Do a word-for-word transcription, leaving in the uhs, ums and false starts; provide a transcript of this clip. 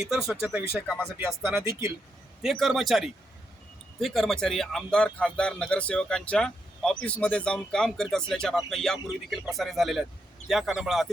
इतर स्वच्छताविषयक कामासाठी असताना देखील ते कर्मचारी ते कर्मचारी आमदार, खासदार, नगरसेवकांच्या ऑफिसमध्ये जाऊन काम करीत असल्याच्या बातम्या यापूर्वी देखील प्रसारित झालेल्या आहेत. त्या कारणामुळे.